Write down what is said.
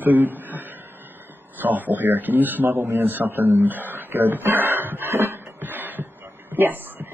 Food. It's awful here. Can you smuggle me in something good? Yes.